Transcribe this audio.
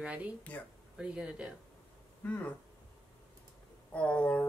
Ready? Yeah. What are you gonna do? All.